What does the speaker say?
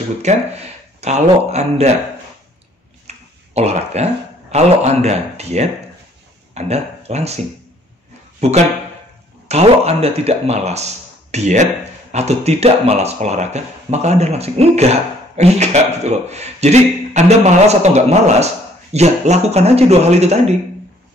Sebutkan, kalau Anda olahraga, kalau Anda diet, Anda langsing. Bukan kalau Anda tidak malas diet atau tidak malas olahraga, maka Anda langsing. Enggak gitu loh. Jadi Anda malas atau enggak malas, ya lakukan aja dua hal itu tadi.